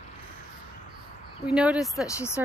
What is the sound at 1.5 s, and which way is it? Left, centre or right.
Speech, centre.